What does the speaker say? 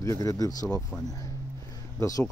Две гряды в целлофане. Досок.